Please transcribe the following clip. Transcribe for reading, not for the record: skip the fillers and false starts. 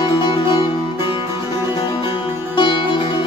(no speech)